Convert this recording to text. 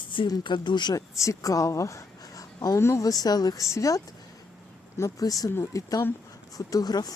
Місцинка дуже цікава. А воно веселих свят написано, і там фотографують.